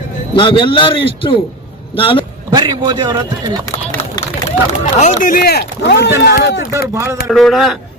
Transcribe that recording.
ನಾವೆಲ್ಲರೂ ಇಷ್ಟು ನಾನು ಬರ್ರಿ ಮೋದಿ ಅವರ ಅಂತ ಕರಿತೀವಿ. ಹೌದು. ನಮ್ಮಂತೆ 40 ಇದ್ದವ್ರು ಬಹಳ ನೋಡೋಣ.